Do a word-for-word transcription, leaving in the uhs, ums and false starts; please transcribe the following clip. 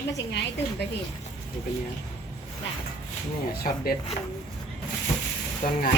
มันสิไงายตึมไปพี่ ดูเป็นไง จ้ะ นี่ช็อตเด็ด ตอนไง